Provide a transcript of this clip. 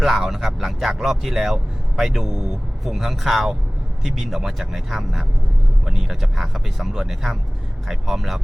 ปล่านะครับ หลังจากรอบที่แล้วไปดูฝูงค้างคาวที่บินออกมาจากในถ้ำนะครับ วันนี้เราจะพาเข้าไปสำรวจในถ้ำใครพร้อมแล้ว